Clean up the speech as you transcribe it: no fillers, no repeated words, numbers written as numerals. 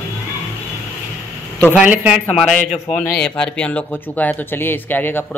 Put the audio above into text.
तो finally friends हमारा ये जो फ़ोन है FRP unlock हो चुका है। तो चलिए इसके आगे का।